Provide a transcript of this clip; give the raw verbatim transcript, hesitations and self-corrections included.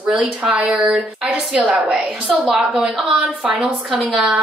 Really tired. I just feel that way. Just a lot going on, finals coming up.